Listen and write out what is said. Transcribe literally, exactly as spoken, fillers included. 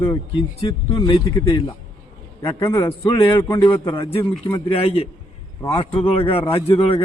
ಕಿಂಚಿತ್ತೂ ನೈತಿಕತೆ ಇಲ್ಲ. ಯಾಕಂದ್ರೆ ಸುಳ್ಳು ಹೇಳ್ಕೊಂಡು ಇವತ್ತು ರಾಜ್ಯದ ಮುಖ್ಯಮಂತ್ರಿ ಆಗಿ ರಾಷ್ಟ್ರದೊಳಗೆ, ರಾಜ್ಯದೊಳಗೆ.